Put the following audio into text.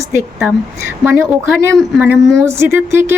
দেখতাম, মানে ওখানে মানে মসজিদের থেকে।